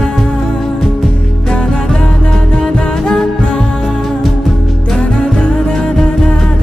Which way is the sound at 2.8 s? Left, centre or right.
Left.